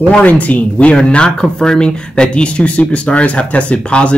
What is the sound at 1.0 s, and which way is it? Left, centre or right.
Speech, centre.